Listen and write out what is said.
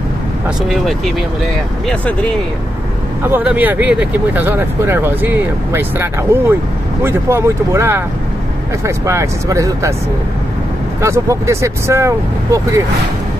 Passou eu aqui, minha mulher, minha Sandrinha, amor da minha vida, que muitas horas ficou nervosinha, uma estrada ruim, muito pó, muito buraco, mas faz parte, esse Brasil tá assim. Causa um pouco de decepção, um pouco de...